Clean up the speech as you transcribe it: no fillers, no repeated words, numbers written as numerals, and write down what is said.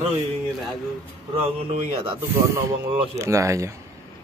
Wingi nek aku ora ngono wingi tak tukokno wong los ya. Lah iya.